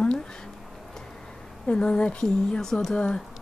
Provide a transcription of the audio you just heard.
En dan heb je hier zo de